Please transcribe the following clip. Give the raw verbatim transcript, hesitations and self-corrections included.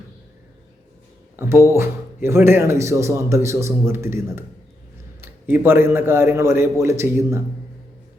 അപ്പോൾ എവിടെയാണ് വിശ്വാസവും അന്ധവിശ്വാസവും വേർതിരിയുന്നത്? ഈ പറയുന്ന കാര്യങ്ങൾ ഒരേപോലെ ചെയ്യുന്ന.